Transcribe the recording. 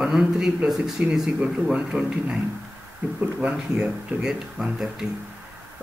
113 plus 16 is equal to 129. You put 1 here to get 130.